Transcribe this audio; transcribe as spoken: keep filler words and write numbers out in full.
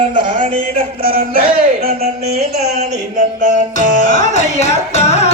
நானே நன்னா நன்னே நானே நன்னா. ஆதையாத்தா.